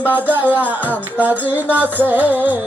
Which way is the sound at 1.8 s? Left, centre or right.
Right.